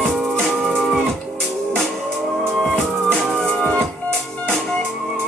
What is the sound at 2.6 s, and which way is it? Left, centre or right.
Music, centre.